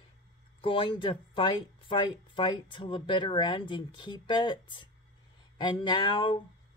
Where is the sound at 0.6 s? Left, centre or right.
Left.